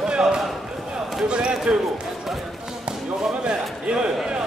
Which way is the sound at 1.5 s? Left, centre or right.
Centre.